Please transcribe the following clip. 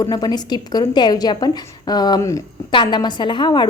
पूर्णपणे स्किप करून त्याऐवजी आपण कांदा मसाला हा वाढू.